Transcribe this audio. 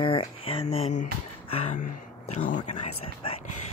And then I'll organize it. But